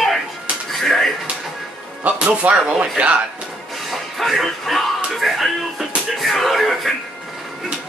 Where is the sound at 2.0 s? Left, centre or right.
Right.